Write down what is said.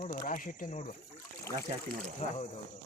ನೋಡುವ, ರಾಶಿ ಇಟ್ಟೆ ನೋಡುವ. ರಾಶಿ ಹಾಕಿ ನೋಡುವ. ಹೌದು ಹೌದು.